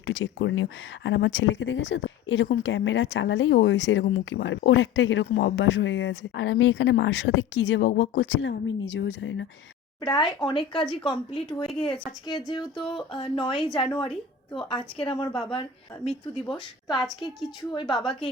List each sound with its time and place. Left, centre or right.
0.0 s speech: left
10.0 s speech: centre